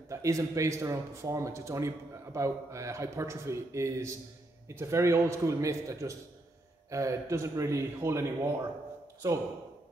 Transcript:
That isn't based around performance, it's only about hypertrophy, it's a very old school myth that just doesn't really hold any water. So.